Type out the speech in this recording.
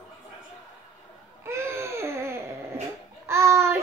Oh.